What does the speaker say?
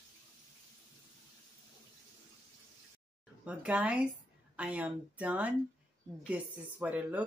Well, guys, I am done. This is what it looks.